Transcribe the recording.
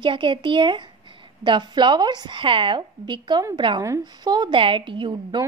क्या कहती है? The flowers have become brown so that you